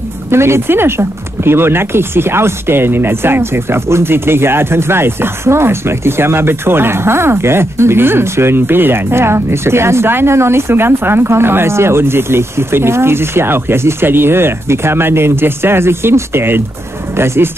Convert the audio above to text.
Eine medizinische. Die wo nackig sich ausstellen in der Zeitschrift auf unsittliche Art und Weise. Ach so. Das möchte ich ja mal betonen. Aha. Gell? Mit diesen schönen Bildern. Ist so Ja, die an deine noch nicht so ganz rankommen. Aber sehr unsittlich, finde ich dieses Jahr auch. Das ist ja die Höhe. Wie kann man denn das da sich hinstellen? Das ist